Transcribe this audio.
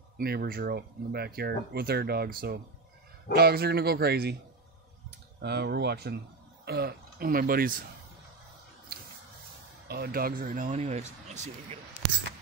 Neighbors are out in the backyard with their dogs, so dogs are gonna go crazy. We're watching one of my buddies' dogs right now anyways. Let's see if we can get them.